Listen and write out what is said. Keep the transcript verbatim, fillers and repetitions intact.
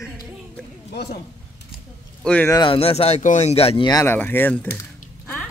Uy, no, no, no sabe cómo engañar a la gente.